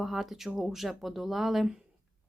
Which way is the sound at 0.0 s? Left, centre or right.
Centre.